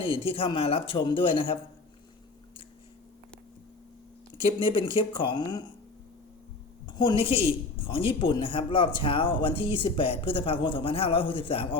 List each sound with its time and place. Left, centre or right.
0.0 s a woman's voice: left
4.6 s a woman's voice: left
6.8 s a woman's voice: centre